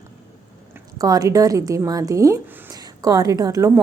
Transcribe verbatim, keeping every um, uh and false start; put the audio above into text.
Corridor ఇది మాది. కారిడార్లో.